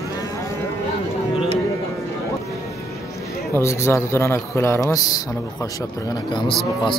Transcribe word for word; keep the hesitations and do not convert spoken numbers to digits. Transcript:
Va bizni kuzatib turgan aka-ukalarimiz, mana buqa ushlab turgan akamiz buqasi.